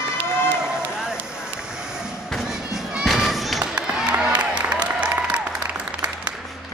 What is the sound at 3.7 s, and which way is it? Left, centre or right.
Applause, centre.